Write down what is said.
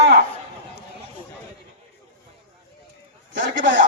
चल की भैया.